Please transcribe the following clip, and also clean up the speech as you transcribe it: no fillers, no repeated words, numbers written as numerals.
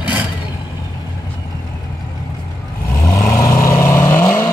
(no speech)